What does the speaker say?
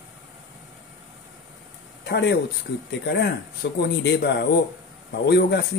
タレを作ってからそこにレバーを泳がす。